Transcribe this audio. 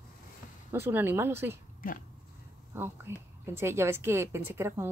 No es un animal, ¿o sí? No. Ah, ok. Pensé, ya ves que pensé que era como